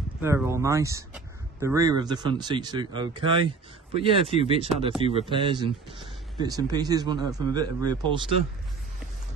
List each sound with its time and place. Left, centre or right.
0.2 s speech: centre